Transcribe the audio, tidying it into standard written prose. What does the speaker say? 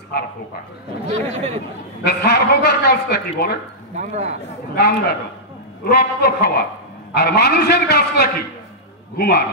ছার পোকা। ছার পোকার কাজটা কি বলেন? কামড়ানো, রক্ত খাওয়া। আর মানুষের কাজটা কি? ঘুমানো।